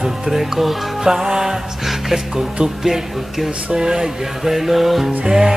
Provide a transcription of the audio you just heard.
Entre copas, que es con tu piel con quien sueña de noche.